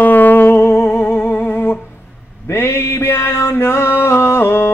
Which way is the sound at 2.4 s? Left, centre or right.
Left.